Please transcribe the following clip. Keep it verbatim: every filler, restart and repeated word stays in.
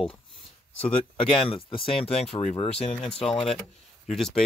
So that again, the same thing for reversing and installing it. You're just